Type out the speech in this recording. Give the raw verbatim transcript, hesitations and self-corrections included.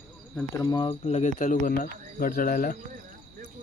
नंतर मग लगेच चालू करणार गड चढायला.